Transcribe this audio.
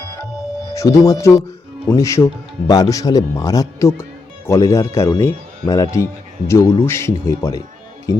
শুধুমাত্র 1912 সালে মারাত্মক কলেরার কারণে মেলাটি জৌলুসহীন হয়ে পড়ে।